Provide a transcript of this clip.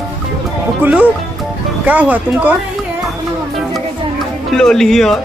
पुकुलू क्या हुआ तुमको? लोलिया।